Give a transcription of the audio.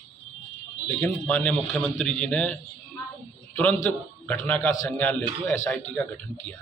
लेकिन माननीय मुख्यमंत्री जी ने तुरंत घटना का संज्ञान लेते हुए एसआईटी का गठन किया।